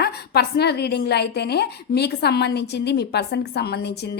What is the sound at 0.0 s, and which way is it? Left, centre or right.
A woman's voice, left.